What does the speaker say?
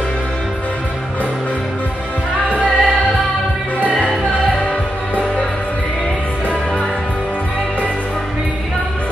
How well I remember those minutes, stealing kisses from me.